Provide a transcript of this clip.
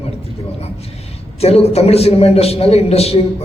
ಮಾಡ್ತಿದ್ದೀವಲ್ಲ. Telugu, Tamil cinema ಇಂಡಸ್ಟ್ರಿನಲ್ಲಿ industry.